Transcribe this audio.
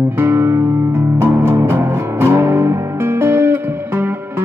(no speech)